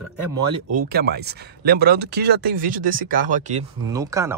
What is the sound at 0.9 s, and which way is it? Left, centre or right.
Speech, right.